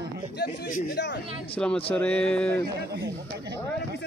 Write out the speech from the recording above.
Selamat sore.